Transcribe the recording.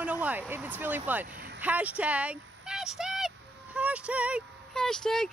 Know why. It's really fun. Hashtag, hashtag, hashtag, hashtag.